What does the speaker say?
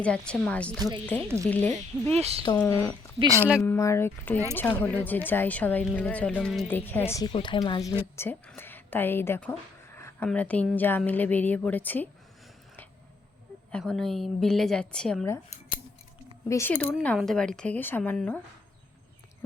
যাচ্ছে মাছ ধরতে বিলে। তো আমার একটু ইচ্ছা হলো যে যাই সবাই মিলে, চলো দেখে আসি কোথায় মাছ ধরছে। তাই এই দেখো আমরা তিন যা মিলে বেরিয়ে পড়েছি, এখন ওই বিলে যাচ্ছি আমরা। বেশি দূর না আমাদের বাড়ি থেকে, সামান্য।